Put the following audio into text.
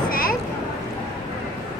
Said.